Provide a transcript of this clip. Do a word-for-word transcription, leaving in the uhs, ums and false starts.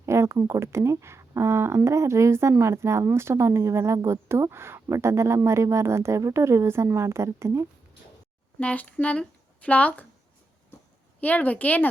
ಹೇಳ್ಕೊಂಡು ಕೊಡ್ತೀನಿ. ಅಂದರೆ ರಿವಿಸನ್ ಮಾಡ್ತೀನಿ. ಆಲ್ಮೋಸ್ಟ್ ಆಲ್ ಅವ್ನಿಗೆ ಇವೆಲ್ಲ ಗೊತ್ತು, ಬಟ್ ಅದೆಲ್ಲ ಮರಿಬಾರ್ದು ಅಂತ ಹೇಳ್ಬಿಟ್ಟು ರಿವಿಸನ್ ಮಾಡ್ತಾಯಿರ್ತೀನಿ. ನ್ಯಾಷ್ನಲ್ ಫ್ಲಾಗ್ ಹೇಳ್ಬೇಕು. ಏನು?